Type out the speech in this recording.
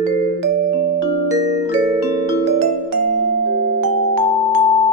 (no speech)